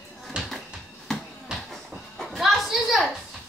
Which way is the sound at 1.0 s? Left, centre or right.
Centre.